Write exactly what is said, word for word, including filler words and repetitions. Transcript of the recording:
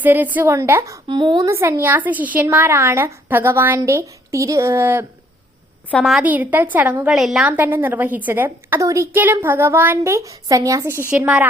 അനുസരിച്ചുകൊണ്ട് മൂന്ന് സന്യാസി ശിഷ്യന്മാരാണ് ഭഗവാന്റെ തിരു സമാധി ഇരുത്തൽ ചടങ്ങുകളെല്ലാം തന്നെ നിർവഹിച്ചത്. അതൊരിക്കലും ഭഗവാന്റെ സന്യാസി ശിഷ്യന്മാർ.